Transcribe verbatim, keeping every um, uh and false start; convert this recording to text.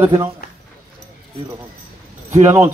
Finalen. fyra noll.